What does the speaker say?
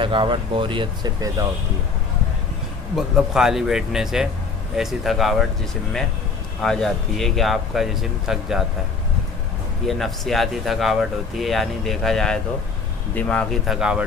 थकावट बोरियत से पैदा होती है, मतलब खाली बैठने से ऐसी थकावट जिस्म में आ जाती है कि आपका जिस्म थक जाता है। ये नफ्सियाती थकावट होती है, यानी देखा जाए तो दिमागी थकावट।